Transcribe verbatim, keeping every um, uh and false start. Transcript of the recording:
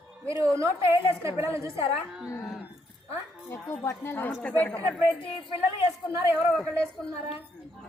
మీరు నోట్లో ఏళ్ళు వేసుకునే పిల్లల్ని చూసారా? ఆ? ఎక్కువ బొట్టనలు. పెట్టిన ప్రతి పిల్లలు వేసుకున్నారా? ఎవరో ఒకళ్ళు వేసుకున్నారా?